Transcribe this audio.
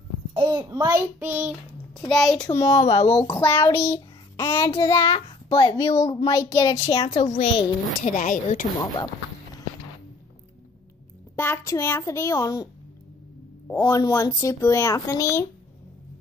It might be today, tomorrow. Well, cloudy and that, but we might get a chance of rain today or tomorrow. Back to Anthony on One Super Anthony.